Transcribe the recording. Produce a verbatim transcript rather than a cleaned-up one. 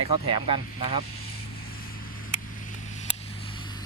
เขาแถมกันนะครับ